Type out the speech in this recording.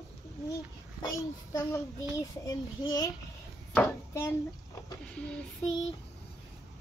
Me putting some of these in here. So then if you see.